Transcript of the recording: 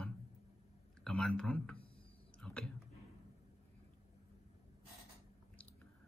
Command prompt. Okay.